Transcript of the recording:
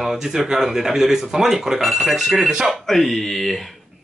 実力があるので、ダビド・ルイスと共にこれから活躍してくれるでしょう。はい。